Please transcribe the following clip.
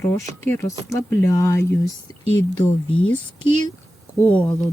Трошки розслабляюсь і до віскі коло.